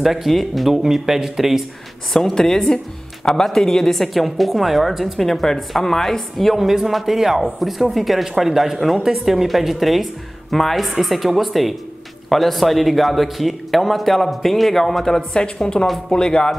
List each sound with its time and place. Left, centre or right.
0.0 s a woman's voice: centre
2.1 s a woman's voice: centre